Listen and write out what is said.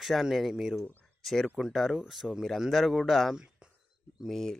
లక్ష్యాన్ని మీరు చేరుకుంటారు. సో మీరందరూ కూడా మీ